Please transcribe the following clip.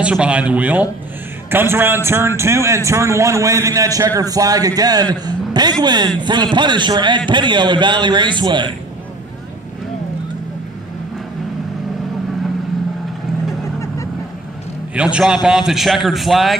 Behind the wheel. Comes around turn 2 and turn 1, waving that checkered flag again. Big win for the Punisher, Ed Pineo at Valley Raceway. He'll drop off the checkered flag.